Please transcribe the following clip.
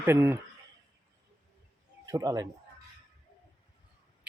เป็น ชุดอะไรเนี่ย